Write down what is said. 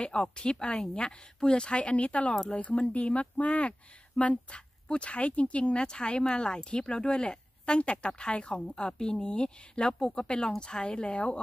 ออกทริปอะไรอย่างเงี้ยปูจะใช้อันนี้ตลอดเลยคือมันดีมากๆมันปูใช้จริงๆนะใช้มาหลายทริปแล้วด้วยแหละตั้งแต่กลับไทยของปีนี้แล้วปูก็ไปลองใช้แล้ว